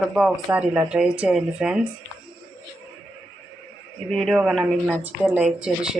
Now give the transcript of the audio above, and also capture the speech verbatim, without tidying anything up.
ఒకసారి ఇలా ట్రై చేయండి ఫ్రెండ్స్. ఈ వీడియో కన్నా మీకు నచ్చితే లైక్ చేయండి.